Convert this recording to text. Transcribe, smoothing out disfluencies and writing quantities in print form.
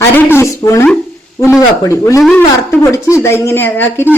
1/2 teaspoon ഉലുവപ്പൊടി. ഉലുവ വറുത്ത് പൊടിച്ച് ഇതാ ഇങ്ങനെ ആക്കി.